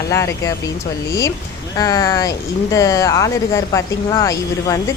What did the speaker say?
நல்லா இருக்குது அப்படின்னு சொல்லி. இந்த ஆள் இருக்கார் பார்த்தீங்களா, இவர் வந்து.